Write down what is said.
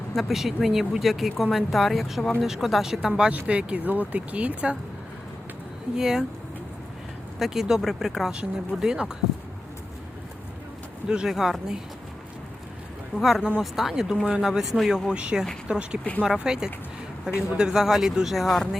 Напишіть мені будь-який коментар, якщо вам не шкода, що там, бачите, якісь золоті кільця є. Такий добре прикрашений будинок. Дуже гарний. В гарному стані, думаю, на весну його ще трошки підмарафетять, а він буде взагалі дуже гарний.